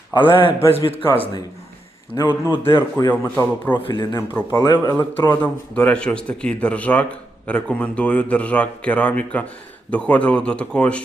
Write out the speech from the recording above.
Але безвідказний. Не одну дирку я в металопрофілі ним пропалив електродом. До речі, ось такий держак. Рекомендую, держак, кераміка. Доходило до такого,